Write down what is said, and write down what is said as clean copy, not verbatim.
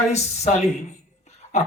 साली.